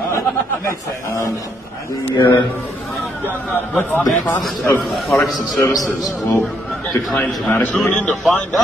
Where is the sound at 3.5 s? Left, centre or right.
Left.